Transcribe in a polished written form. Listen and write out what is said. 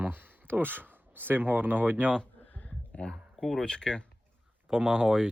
Тож, всім гарного дня. Вон, курочки помагають.